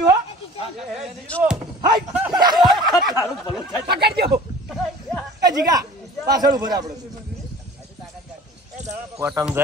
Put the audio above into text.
તારું ભલું થાય. પકડજો. એ જીગા, પાછળ ઉભો આપણે. કોટમ.